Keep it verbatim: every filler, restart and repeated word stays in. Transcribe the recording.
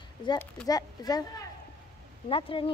Ze, ze, ze, na treningu.